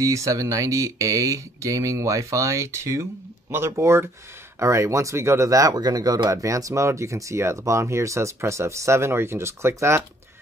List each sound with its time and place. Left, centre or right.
0.0 s speech: right
6.3 s speech: right